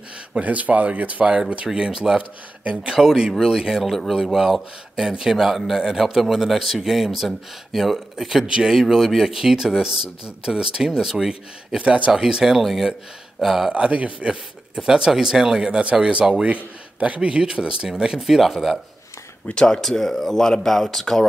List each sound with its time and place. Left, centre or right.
0.4 s speech: right
1.7 s speech: centre
2.1 s speech: right
2.9 s speech: centre
3.7 s a man's voice: centre
11.8 s speech: right
12.1 s speech: centre
12.6 s a man's voice: centre
13.7 s speech: right
14.8 s speech: centre
16.0 s speech: right
18.2 s a man's voice: centre
19.5 s speech: left
19.8 s speech: centre